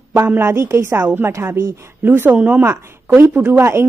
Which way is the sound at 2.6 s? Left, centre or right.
Right.